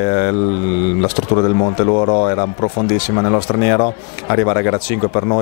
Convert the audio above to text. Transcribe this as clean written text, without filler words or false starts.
La struttura del monte loro era profondissima nello straniero, arrivare a gara 5 per noi.